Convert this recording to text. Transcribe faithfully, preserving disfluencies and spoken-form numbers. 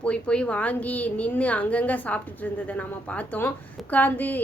போய் போய் வாங்கி நின்று அங்கங்கே சாப்பிட்டுட்டு இருந்ததை நம்ம பார்த்தோம். உட்காந்து.